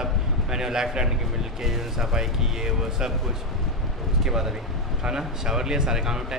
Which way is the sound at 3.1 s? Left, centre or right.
Centre.